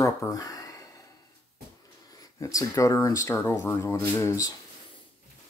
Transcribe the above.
Upper. It's a gutter and start over is what it is.